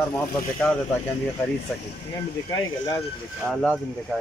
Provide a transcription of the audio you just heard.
मोहब्बत दिखा दे ताकि हम ये ख़रीद सकें। नहीं दिखाएगा, लाजिम दिखाएगा। हाँ लाजिम दिखाएगा।